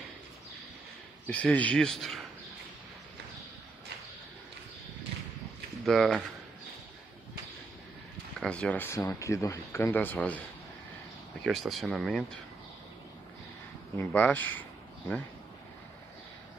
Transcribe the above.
Esse registro da casa de oração aqui do Recanto das Rosas. Aqui é o estacionamento embaixo, né?